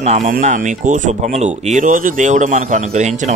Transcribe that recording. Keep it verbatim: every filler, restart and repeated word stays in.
నామమున మీకు శుభములు. ఈరోజు దేవుడు మనకు అనుగ్రహించిన.